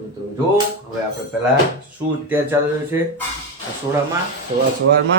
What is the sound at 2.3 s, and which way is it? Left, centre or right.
Speech, centre.